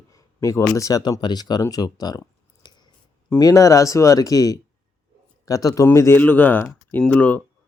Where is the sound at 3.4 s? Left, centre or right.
Left.